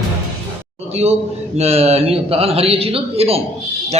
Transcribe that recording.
ভারতীয় প্রাণ হারিয়েছিল এবং।